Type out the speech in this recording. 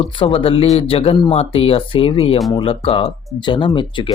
ಉತ್ಸವದಲ್ಲಿ ಜಗನ್ಮಾತೆಯ ಸೇವೆಯ ಮೂಲಕ ಜನಮೆಚ್ಚುಗೆ.